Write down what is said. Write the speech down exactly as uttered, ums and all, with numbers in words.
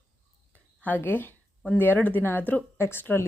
ಹಾಗೆ ಒಂದು ಎರಡು ದಿನ ಆದರೂ ಎಕ್ಸ್ಟ್ರಾ.